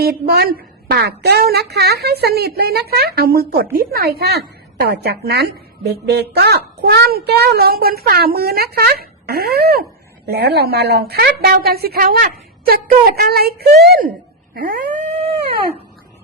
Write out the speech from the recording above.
ดบนปากแก้วนะคะ ให้สนิทเลยนะคะ เอามือกดนิดหน่อยค่ะ ต่อจากนั้นเด็กๆก็คว่ำแก้วลงบนฝ่ามือนะคะอ้าวแล้วเรามาลองคาดเดากันสิคะว่า จะเกิดอะไรขึ้น